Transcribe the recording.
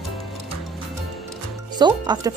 So after